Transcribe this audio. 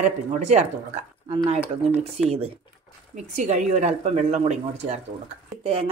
അരപ്പിങ്ങോട്ട് ചേർത്ത് കൊടുക്കാം. നന്നായിട്ടൊന്ന് മിക്സ് ചെയ്ത് മിക്സി കഴുകി ഒരല്പം വെള്ളം കൂടി ഇങ്ങോട്ട് ചേർത്ത് കൊടുക്കാം. തേങ്ങ.